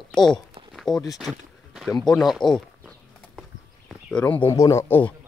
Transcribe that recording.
All this street, dem burn am all. Dem don burn burn am all.